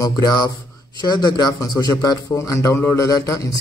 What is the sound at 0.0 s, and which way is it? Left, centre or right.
A man's voice, centre.